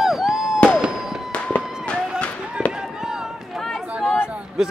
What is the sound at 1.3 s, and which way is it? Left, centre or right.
Fireworks, left.